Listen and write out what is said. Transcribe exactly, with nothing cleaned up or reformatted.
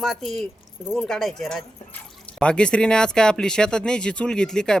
माती धुवून काढायची रात. भाग्यश्रीने आज काय आपली शेतात न्यायची चूल घेतली काय?